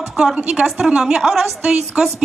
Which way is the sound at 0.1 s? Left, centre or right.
Centre.